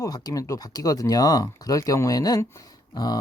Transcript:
바뀌면 또 바뀌거든요. 그럴 경우에는